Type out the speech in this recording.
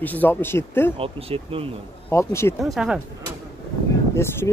567 67 00. 67 shahar. Eski.